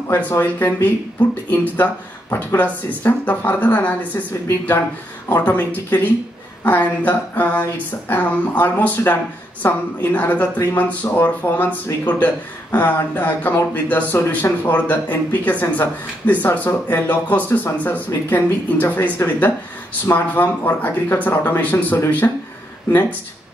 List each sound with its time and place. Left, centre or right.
0.3 s speech: left